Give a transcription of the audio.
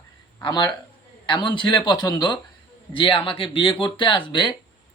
আমার এমন ছেলে পছন্দ যে আমাকে বিয়ে করতে আসবে।